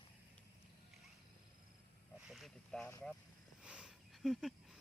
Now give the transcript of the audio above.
ขอบคุณที่ติดตามครับ